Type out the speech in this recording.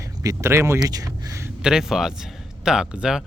Підтримують три фази. Так, за